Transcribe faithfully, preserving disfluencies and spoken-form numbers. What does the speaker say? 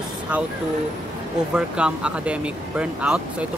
How to overcome academic burnout. So ito.